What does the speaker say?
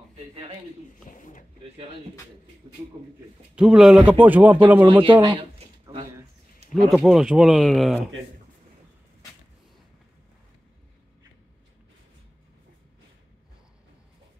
C'est rien du tout. C'est rien du tout. C'est tout compliqué. Tu ouvres le capot, je vois un peu le moteur là. Ouvre le capot là, je vois le. Ok.